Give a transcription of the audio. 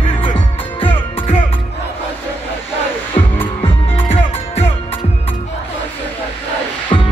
Come, come. Come, come.